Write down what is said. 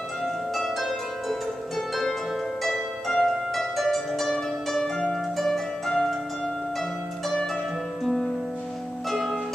(no speech)